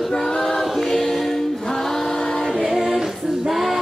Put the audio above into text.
Broken hearted, it's the last.